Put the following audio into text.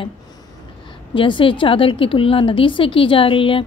जैसे चादर की तुलना नदी से की जा रही है।